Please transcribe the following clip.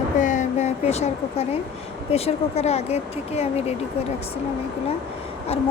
Pressure কুকারে আগের থেকে আমি রেডি করে রাখছিলাম এগুলা। আর।